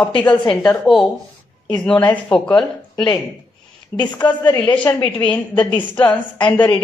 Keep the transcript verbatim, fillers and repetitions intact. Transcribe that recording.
Optical center O is known as focal length. Discuss the relation between the distance and the radius.